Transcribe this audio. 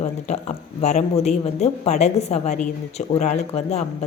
வந்துட்டோம். வரும்போதே வந்து படகு சவாரி இருந்துச்சு. ஒரு ஆளுக்கு வந்து 50.